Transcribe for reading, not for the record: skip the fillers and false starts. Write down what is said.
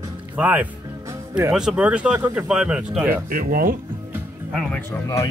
5. Yeah. Once the burgers start cooking, 5 minutes. Done. Yeah. It won't? I don't think so. No.